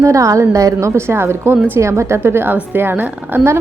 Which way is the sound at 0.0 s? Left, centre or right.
Right.